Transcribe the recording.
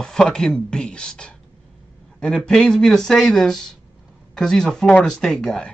Fucking beast. And it pains me to say this because he's a Florida State guy.